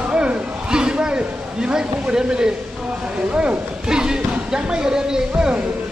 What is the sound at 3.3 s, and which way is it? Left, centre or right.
Speech, right.